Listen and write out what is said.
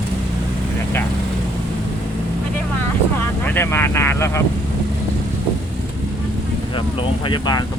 บรรยากาศ ไม่ได้มานาน ไม่ได้มานานแล้วครับ ครับโรงพยาบาลส